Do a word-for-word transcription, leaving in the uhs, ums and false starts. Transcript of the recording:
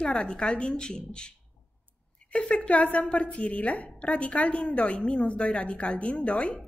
La radical din cinci. Efectuează împărțirile radical din doi minus doi radical din doi.